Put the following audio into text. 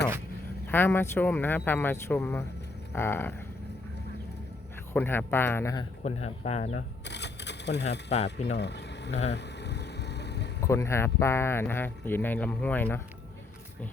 พามาชมนะฮะพามาชม คนหาปลานะฮะคนหาปลาเนาะ คนหาปลาพี่น้องนะฮะ คนหาปลานะฮะอยู่ในลำห้วยเนาะ